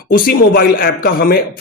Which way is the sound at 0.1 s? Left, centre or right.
Left.